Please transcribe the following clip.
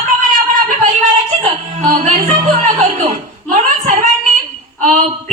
त्याप्रमाणे आपण आपल्या परिवाराचीच गरजा पूर्ण करतो. म्हणून सर्वांनी.